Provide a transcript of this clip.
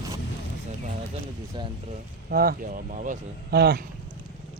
સાહેબ, આ છે ને દિશા યંત્ર કહેવામાં આવે છે. હા.